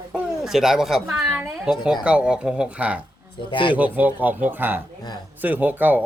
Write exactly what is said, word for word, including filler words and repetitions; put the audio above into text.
เสียดายป่ะครับ มาแล้ว หกหกเก้าออกหกหกห้า เสียดาย ซื้อหกหกออกหกห้า อ่า ซื้อหกเก้า